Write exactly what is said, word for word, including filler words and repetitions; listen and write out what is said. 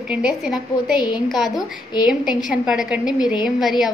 Fifteen days తినకపోతే ఏం కాదు, ఏం టెన్షన్ పడకండి, మీరు ఏం వరి.